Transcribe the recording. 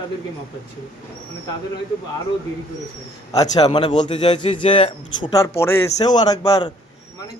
তাদেরকে মাপাচ্ছিল, মানে তাদের হয়তো আরও দেরি করে ছাড়ছে। আচ্ছা, মানে বলতে চাইছি যে ছুটার পরে এসেও আর একবার। মানে।